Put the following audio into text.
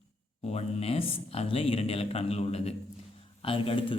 1s, அதில் 2 எலக்ட்ரான்கள் உள்ளது. அதற்கு அடுத்தது.